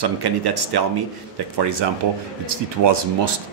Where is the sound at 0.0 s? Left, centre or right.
Right.